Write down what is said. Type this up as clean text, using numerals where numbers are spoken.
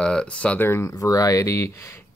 southern variety.